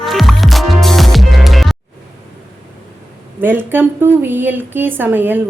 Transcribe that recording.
Welcome to VLK சமையல்.